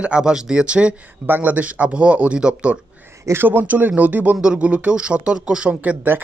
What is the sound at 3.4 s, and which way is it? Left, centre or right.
Speech, right.